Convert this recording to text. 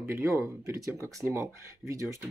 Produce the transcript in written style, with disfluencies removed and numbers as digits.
Белье перед тем, как снимал видео, чтобы